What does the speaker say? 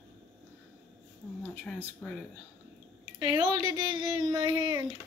I'm not trying to squirt it. I hold it in my hand.